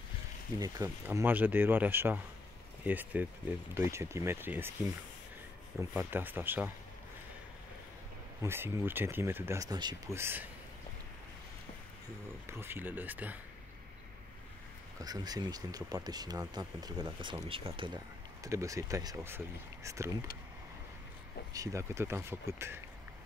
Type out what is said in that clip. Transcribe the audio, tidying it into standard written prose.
Bine că am marjă de eroare așa este de 2 cm, în schimb în partea asta așa, un singur centimetru, de asta am și pus profilele astea, ca să nu se miște într-o parte și în alta, pentru că dacă s-au mișcat ele, trebuie să-i tai sau să-i strâmb. Și dacă tot am făcut